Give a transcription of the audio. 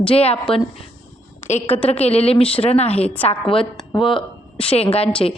जे आपण एकत्र केलेले मिश्रण आहे चाकवत व शेंगांचे.